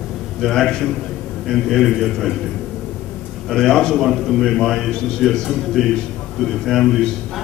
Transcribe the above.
Their action in the Air India tragedy. And I also want to convey my sincere sympathies to the families.